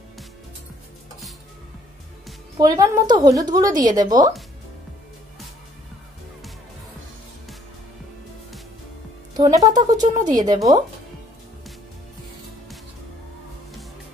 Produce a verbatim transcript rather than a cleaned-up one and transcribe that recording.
পরিমাণ মতো হলুদ গুঁড়ো দিয়ে দেব। ধনে পাতা কুচনো দিয়ে দেব।